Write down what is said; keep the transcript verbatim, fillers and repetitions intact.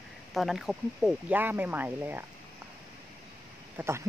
ตอนนั้นเขาเพิ่งปลูกหญ้าใหม่ๆเลยอะ แต่ตอน